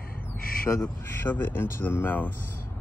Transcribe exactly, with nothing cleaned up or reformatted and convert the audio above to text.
Shove it, shove it into the mouth.